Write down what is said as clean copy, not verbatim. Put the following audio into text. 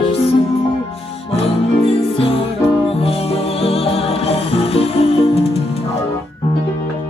수 없는 사람아.